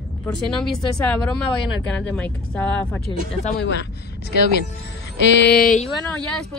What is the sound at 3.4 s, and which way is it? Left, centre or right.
Speech, left.